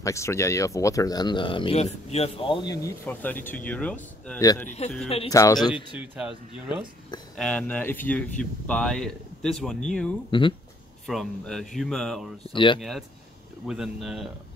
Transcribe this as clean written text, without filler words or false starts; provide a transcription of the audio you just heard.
Extra, yeah, you have water then. I mean, You have all you need for 32 euros. Yeah. 32,000 euros. And if you buy this one new from Hymer or something else, with an